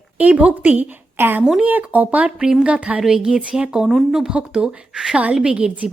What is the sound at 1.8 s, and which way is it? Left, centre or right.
A woman's voice, right.